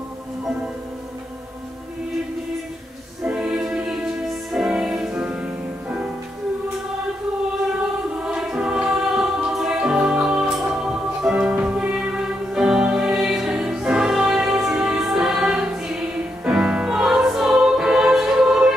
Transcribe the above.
Lead me to safety, to the door of my house. Even though it is empty, but so good to